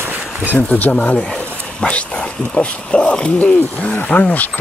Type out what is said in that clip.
Mi sento già male. Bastardi, bastardi! Hanno